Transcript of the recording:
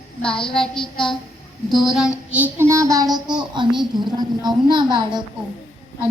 બાલવાટિકા, ધોરણ 1ના બાળકો અને ધોરણ 9ના બાળકો.